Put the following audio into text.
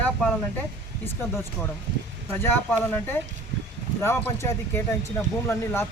ప్రజాపాలన అంటే ఇసుకను దోచుకోవడం, ప్రజాపాలన అంటే గ్రామ పంచాయతీ కేటాయించిన భూములన్నీ.